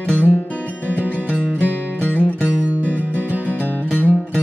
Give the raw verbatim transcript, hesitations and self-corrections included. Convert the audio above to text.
(no speech)